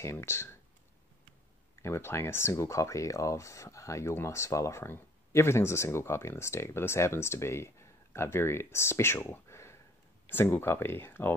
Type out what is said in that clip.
Attempt, and we're playing a single copy of Yawgmoth's Vile Offering. Everything's a single copy in this deck, but this happens to be a very special single copy of